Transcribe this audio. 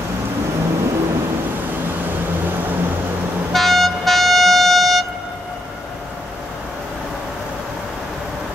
(no speech)